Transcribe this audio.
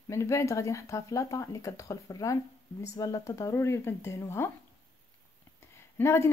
من بعد غادي نحطها في لاطه اللي كتدخل الفران. بالنسبة لاطه ضروري البنات دهنوها. هنا غادي.